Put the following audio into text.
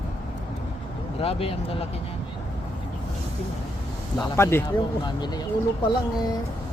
Grabe ang lalaki niya. Lapad eh. Lalaki na po, mamili. Ulo pa lang eh.